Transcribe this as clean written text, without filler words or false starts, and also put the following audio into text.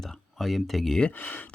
YM텍이.